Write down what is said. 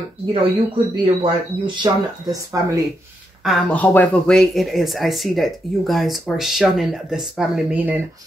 You know, you could be the one, you shun this family. However way it is, I see that you guys are shunning this family, meaning